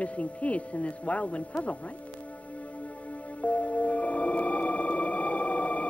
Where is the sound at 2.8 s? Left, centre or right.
Left.